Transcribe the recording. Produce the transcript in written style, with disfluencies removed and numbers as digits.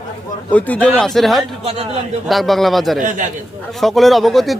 ঐতিহ্য মাছের হাট ডাকবাংলা বাজারে। সকলের অবগতির।